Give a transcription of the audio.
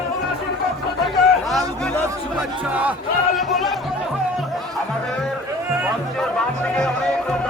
লাল গোলাপ শুভেচ্ছা। আমাদের মঞ্চের বাম দিকে অনেক লোক।